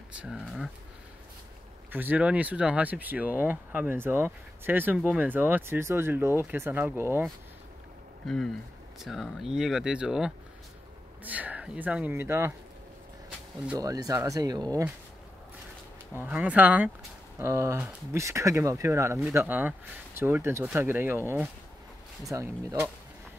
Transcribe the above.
자, 부지런히 수정하십시오 하면서 세순 보면서 질소질도 계산하고, 자, 이해가 되죠? 자, 이상입니다. 온도 관리 잘 하세요. 항상 무식하게만 표현 안 합니다. 좋을 땐 좋다 그래요. 이상입니다.